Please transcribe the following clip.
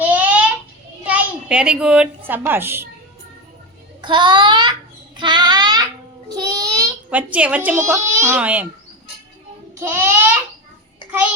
Very good, શાબાશ. ખ, ખા, ખી. વચ્ચે વચ્ચે મૂકો. હા, એમ. ખે, ખઈ.